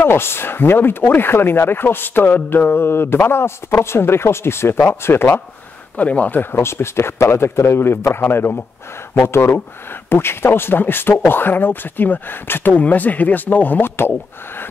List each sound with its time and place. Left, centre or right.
0.0 s speech: left
5.9 s speech: left
6.5 s a man's voice: left